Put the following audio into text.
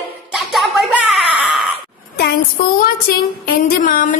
Tata, bye bye. Thanks for watching. എന്റെ മാമൻ.